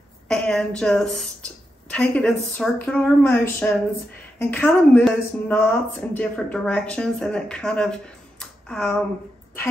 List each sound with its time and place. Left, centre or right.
0.3 s speech: centre